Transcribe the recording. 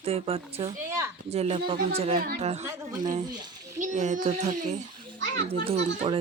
বুঝতেই পারছো যে লেপা মোছার একটা মানে ইয়েতে থাকে যে ধুম পড়ে।